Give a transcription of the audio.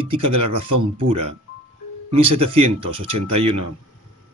Crítica de la razón pura, 1781.